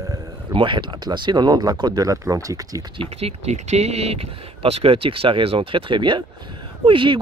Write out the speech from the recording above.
المحيط الأطلسي، le long de la côte de l'Atlantique، tic tic tic tic tic، parce que tic ça résonne très très bien. ويجي.